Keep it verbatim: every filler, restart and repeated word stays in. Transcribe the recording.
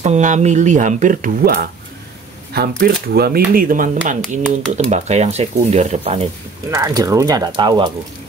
Setengah mili, hampir dua, hampir dua mili teman-teman. Ini untuk tembaga yang sekunder depannya. Nah, jeronya enggak tahu aku.